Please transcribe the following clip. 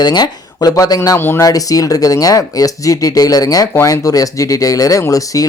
உங்களுக்கு பார்த்தீங்கன்னா முன்னாடி சீல் இருக்குதுங்க. SGT டெய்லருங்க, Coimbatore SGT tailor. உங்களுக்கு சீல்.